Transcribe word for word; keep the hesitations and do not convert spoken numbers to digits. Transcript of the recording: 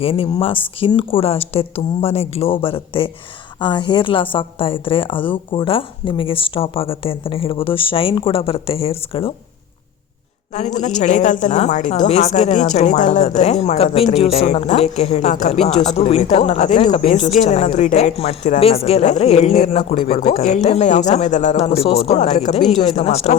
ನಿಮ್ಮ ಸ್ಕಿನ್ ಕೂಡ ಅಷ್ಟೇ ತುಂಬಾ ಗ್ಲೋ ಬರುತ್ತೆ. ಹೇರ್ ಲಾಸ್ ಆಗ್ತಾ ಇದ್ದರೆ ಅದು ಕೂಡ ನಿಮಗೆ ಸ್ಟಾಪ್ ಆಗುತ್ತೆ ಅಂತಲೇ ಹೇಳ್ಬೋದು. ಶೈನ್ ಕೂಡ ಬರುತ್ತೆ ಹೇರ್ಸ್ಗಳು. ನಾನು ಇದನ್ನು ಚಳಿಗಾಲದಲ್ಲಿ ಮಾಡಿದ್ದು, ಹಾಗಾಗಿ ಚಳಿಗಾಲದಲ್ಲಿ ಕಬ್ಬಿನ ಜ್ಯೂಸು ನಾನು ಕುಡಿಯೋಕ್ಕೆ ಹೇಳಿದ್ದೆ. ಕಬ್ಬಿನ ಜ್ಯೂಸ್ ಅದು ವಿಂಟರ್ನಲ್ಲಿ ಅದೇ ನೀವು ಬೇಸಿಗೆಯಲ್ಲಿ ಏನಾದರೂ ಈ ಡಯಟ್ ಮಾಡ್ತೀರಾ? ಬೇಸಿಗೆಯಲ್ಲಾದರೆ ಎಳ್ನೀರನ್ನ ಕುಡಿಬೇಕು. ಎಳ್ನೀರನ್ನ ಯಾವ ಸಮಯದಲ್ಲಾದ್ರೂ ನಾನು ಕುಡಿಬೋದು, ಆದರೆ ಕಬ್ಬಿನ ಜ್ಯೂಸ್ನ ಮಾತ್ರ.